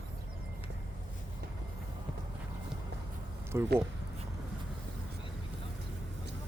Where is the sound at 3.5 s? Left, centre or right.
Centre.